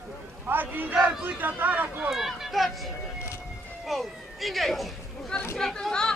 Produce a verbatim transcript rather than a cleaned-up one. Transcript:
Hai, Vindel, pâtea tare acolo! Touch! Pose! Engage!